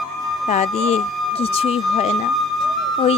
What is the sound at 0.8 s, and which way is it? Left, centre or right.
Speech, left.